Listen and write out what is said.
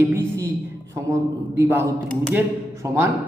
ABC সমদ্বিবাহু ত্রিভুজের সমান।